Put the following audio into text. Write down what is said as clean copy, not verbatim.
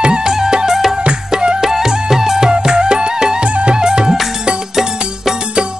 (no speech)